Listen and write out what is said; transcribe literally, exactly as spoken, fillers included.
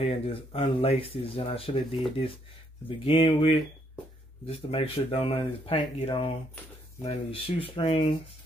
And just unlace this, and I should have did this to begin with, just to make sure don't none of this paint get on none of these shoestrings.